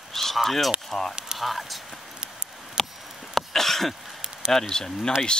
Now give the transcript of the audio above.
Still hot. Hot. That is a nice